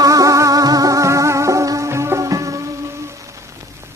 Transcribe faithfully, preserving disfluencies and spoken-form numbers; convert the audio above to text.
(no speech)